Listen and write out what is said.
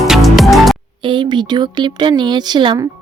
এই ভিডিও ক্লিপটা নিয়েছিলাম।